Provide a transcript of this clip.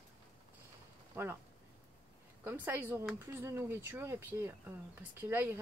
Voilà. Comme ça, ils auront plus de nourriture. Et puis, parce que là, il